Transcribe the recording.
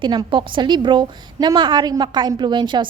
Tinampok sa libro na maaaring makaimpluwensya.